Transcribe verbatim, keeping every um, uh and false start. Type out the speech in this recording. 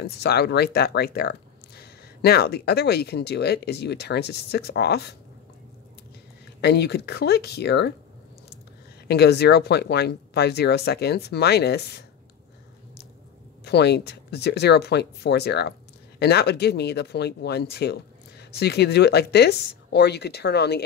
So I would write that right there. Now, the other way you can do it is you would turn statistics off, and you could click here and go zero point one five zero seconds minus point zero point four zero. And that would give me the point one two. So you can either do it like this, or you could turn on the